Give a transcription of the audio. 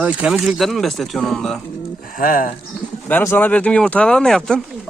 Kendi çocuklarını mı besletiyorsun onlara? He. Benim sana verdiğim yumurtaları ne yaptın?